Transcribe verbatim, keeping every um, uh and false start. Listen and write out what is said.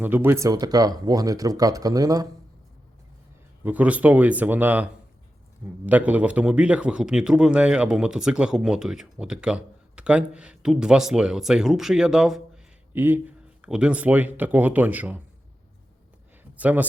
Знадобиться отака вогнетривка тканина. Використовується вона деколи в автомобілях, вихлопні труби в неї або в мотоциклах обмотують. Отака ткань. Тут два слої. Оцей грубший я дав і один слой такого тоншого. Це в нас